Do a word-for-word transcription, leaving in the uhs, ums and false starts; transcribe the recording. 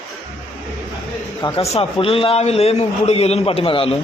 काका सापडलं ना, आम्ही लय मग पुढे गेलो आणि पाठीमागं आलो.